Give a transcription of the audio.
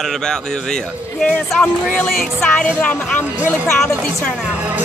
About the event? Yes, I'm really excited. I'm really proud of the turnout.